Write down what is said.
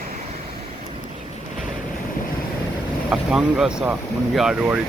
A panga sa mun yard road.